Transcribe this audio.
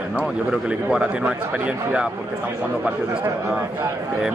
¿No? Yo creo que el equipo ahora tiene una experiencia porque estamos jugando partidos de esto.